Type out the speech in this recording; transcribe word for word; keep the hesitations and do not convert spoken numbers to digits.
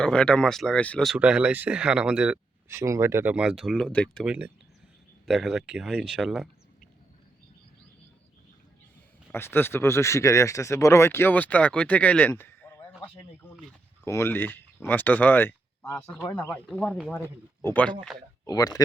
ভাইটা মাছ লাগাইছিল, ছুটা হেলাইছে, আর আমাদের শিমুল ভাইটা একটা মাছ ধরলো, দেখতে পাইলেন। দেখা যাক কি হয় ইনশাল্লাহ। আস্তে আস্তে প্রচুর শিকারি আসতেছে। বড় ভাই কি অবস্থা, কই থেকে আইলেন? কুমল্লি। মাছ টাছ হয়? ওপার ওপার থেকে।